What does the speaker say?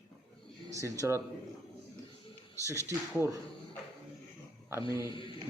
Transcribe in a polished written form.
শিলচৰত 64 আমি।